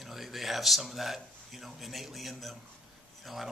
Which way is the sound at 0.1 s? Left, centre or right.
Centre.